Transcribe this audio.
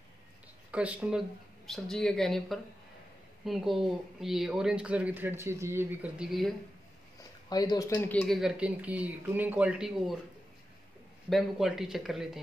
Customer sir जी के कहने पर उनको ये ऑरेंज कलर की थ्रेड चाहिए थी, ये भी कर दी गई है। आइए दोस्तों, इनकी एक एक करके इनकी ट्यूनिंग क्वालिटी और bamboo quality check कर लेते हैं।